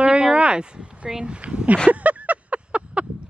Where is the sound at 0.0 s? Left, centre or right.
Right.